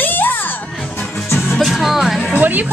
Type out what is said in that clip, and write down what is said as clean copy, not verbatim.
Pecan. What do you